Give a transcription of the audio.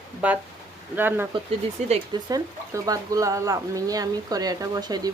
ভাত রান্না করতে দিছি, দেখতেছেন। তো ভাতগুলো মিনিয়ে আমি কড়াইটা বসাই দিব।